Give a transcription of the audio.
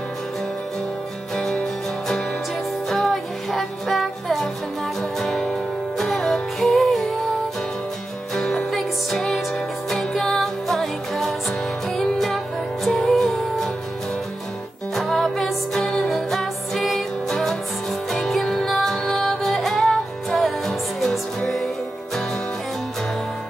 And you throw your head back laughing like a little kid. I think it's strange you think I'm funny, 'cause he never did. I've been spending the last 8 months thinking all love ever does is break and run.